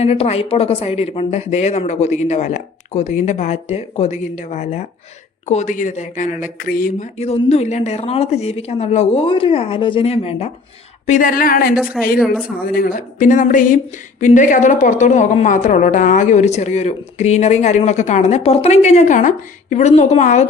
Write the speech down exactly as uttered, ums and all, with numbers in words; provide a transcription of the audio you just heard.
എന്റെ ട്രൈപ്പോഡൊക്കെ സൈഡിൽ ഇരിപ്പുണ്ട്. ദേ നമ്മുടെ കൊതുകിന്റെ വല, കൊതുകിന്റെ ബാറ്റ്, കൊതുകിന്റെ വല, കൊതുകിന് തേക്കാനുള്ള ക്രീം, ഇതൊന്നും ഇല്ലാണ്ട് എറണാകുളത്ത് ജീവിക്കാന്നുള്ള ഒരു ആലോചനയും വേണ്ട. അപ്പോൾ ഇതെല്ലാമാണ് എന്റെ കയ്യിലുള്ള സാധനങ്ങൾ. പിന്നെ നമ്മുടെ ഈ വിൻഡോയ്ക്കകത്തൂടെ പുറത്തോട്ട് നോക്കുമ്പോൾ മാത്രമേ ഉള്ളൂ കേട്ടോ ആകെ ഒരു ചെറിയൊരു ഗ്രീനറിയും കാര്യങ്ങളൊക്കെ കാണുന്നത്. പുറത്തിറങ്ങി കഴിഞ്ഞാൽ കാണാം, ഇവിടുന്ന് നോക്കുമ്പോൾ ആകെ.